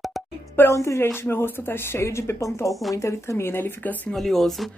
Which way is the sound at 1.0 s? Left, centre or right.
Left.